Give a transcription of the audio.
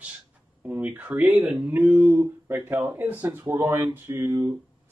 When we create a new rectangle instance, we're going to